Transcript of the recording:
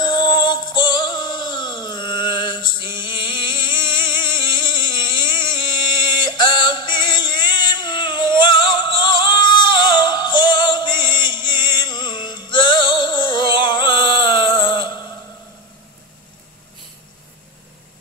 لوطا سيء بهم وضاق بهم ذرعا.